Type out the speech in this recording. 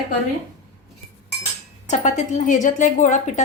करूया. चपातीतला ह्याच्यातला एक गोळा पिठा.